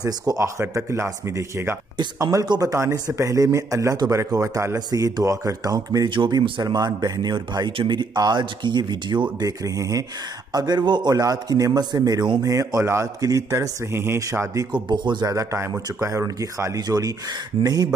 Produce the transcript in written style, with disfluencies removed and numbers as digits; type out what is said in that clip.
इसको आखिर तक लाज़मी देखिएगा। इस अमल को बताने से पहले मैं अल्लाह तबारक व तआला से ये दुआ करता हूँ कि मेरे जो भी मुसलमान बहनें और भाई जो मेरी आज की ये वीडियो देख रहे हैं, अगर वो औलाद की नेमत से महरूम हैं, औलाद के लिए तरस रहे हैं, शादी को बहुत ज़्यादा टाइम हो चुका है और उनकी खाली झोली नहीं।